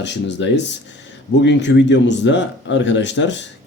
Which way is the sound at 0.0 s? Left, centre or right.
Left.